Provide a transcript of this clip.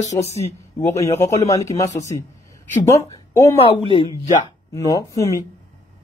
Sọ sí ìwọ, èèyàn kọ́kọ́ ló máa ní kí n má sọ sí i, ṣùgbọ́n ó máa wulẹ̀ yà ná fún mi.